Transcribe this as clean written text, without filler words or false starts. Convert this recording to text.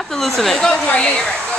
Have to loosen it. Go, yeah, you're right. Go.